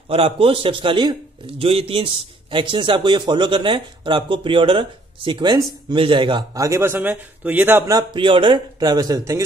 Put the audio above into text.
और आपको स्टेप्स खाली जो ये तीन एक्शंस आपको ये फॉलो करना है और आपको pre order sequence मिल जाएगा। आगे बस हमें तो ये था अपना pre order traversal. Thank you.